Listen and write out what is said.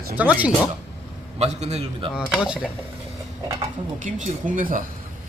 장아찌인가? 맛이 끝내줍니다. 아, 장아찌래. 참고 김치도 국내산.